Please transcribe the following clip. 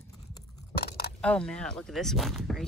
Oh, Matt, look at this one right